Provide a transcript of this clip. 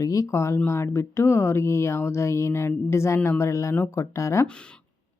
ಕಾಲ್ ಮಾಡಿಬಿಟ್ಟು ಅವ್ರಿಗೆ ಯಾವ್ದು ಏನು ಡಿಸೈನ್ ನಂಬರ್ ಎಲ್ಲನೂ ಕೊಟ್ಟಾರ.